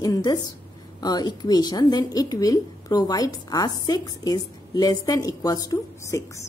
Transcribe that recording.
In this equation, then it will provide us 6 is less than equals to 6.